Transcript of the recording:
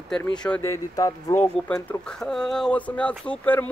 Termin și eu de editat vlogul pentru că o să-mi ia super mult.